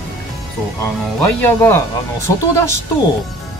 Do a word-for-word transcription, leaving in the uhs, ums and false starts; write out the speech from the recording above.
そう、あの、ワイヤーが、あの、外出しと、